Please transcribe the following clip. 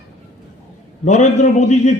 Narendra মোদীজির।